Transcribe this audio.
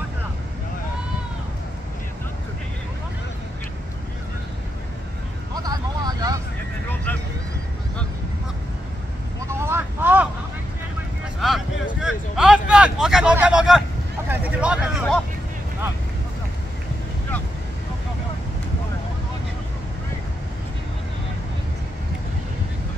攞大帽啊，楊！我到啊喂，好。我跟我跟我跟，阿強直接攞，阿強直接攞。